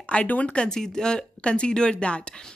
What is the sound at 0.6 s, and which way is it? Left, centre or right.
A woman's voice, centre.